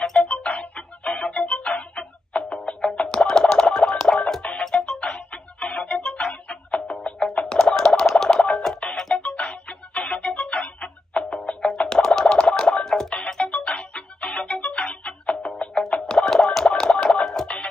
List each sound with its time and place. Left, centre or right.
0.0 s music: centre
1.8 s music: left
2.8 s music: centre
6.3 s music: left
7.5 s a sound: centre
8.1 s music: centre